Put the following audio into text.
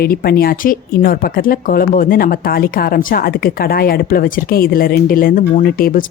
Ready பண்ணியாச்சு. இன்னொரு பக்கத்தில் குழம்பு வந்து நம்ம தாளிக்க ஆரம்பித்தா அதுக்கு கடாய் அடுப்பில் வச்சுருக்கேன். இதில் 2லேருந்து 3 டேபிள்